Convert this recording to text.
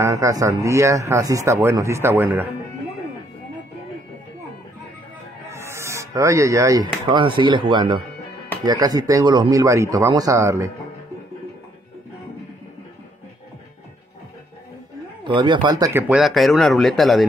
Naranja, sandía. Ah, sí está bueno, sí está bueno, mira. Ay, ay, ay. Vamos a seguirle jugando. Ya casi tengo los 1000 varitos. Vamos a darle. Todavía falta que pueda caer una ruleta, la de